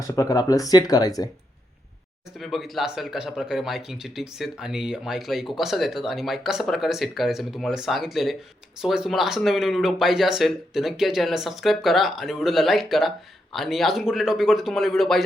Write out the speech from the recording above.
अशा प्रकारे आपल्याला सेट करायचं आहे. तुम्ही बघितलं असेल कशा प्रकारे मायकिंगचे टिप्स आहेत आणि माईकला इको कसा देतात आणि माईक कशा प्रकारे सेट करायचं मी तुम्हाला सांगितलेले. सो तुम्हाला असं नवीन नवीन व्हिडिओ पाहिजे असेल तर नक्की या चॅनलला सबस्क्राईब करा आणि व्हिडिओला लाईक करा आणि अजून कुठल्या टॉपिकवरती तुम्हाला व्हिडिओ पाहिजे.